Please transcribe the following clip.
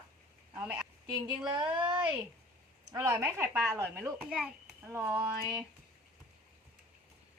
เอาไหมเก่งจริงเลย อร่อยไหมไข่ปลาอร่อยไหมลูก ได้ อร่อย